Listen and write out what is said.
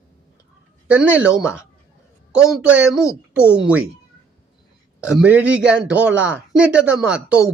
တစ်နှစ်လုံးမှာကုန်သွယ်မှုပိုငွေအမေရိကန်ဒေါ်လာ2.3။